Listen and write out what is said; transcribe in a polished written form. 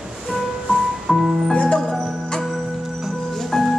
不要动了，哎，不要动。